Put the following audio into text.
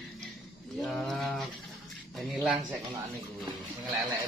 Ya ben ilang sik ngono kuwi. Sing elek-elek.